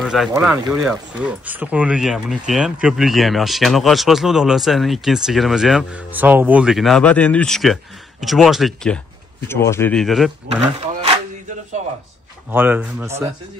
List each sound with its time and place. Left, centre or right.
0.0 s speech: centre
12.4 s speech: centre